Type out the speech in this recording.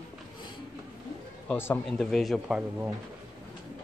Or some individual private room.